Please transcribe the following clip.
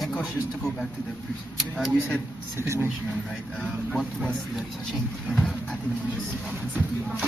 And Coach, just to go back to the you said situational, right? What was the change in Ateneo's offense that you